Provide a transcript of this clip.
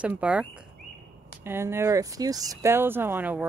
Some bark, and there are a few spells I want to work.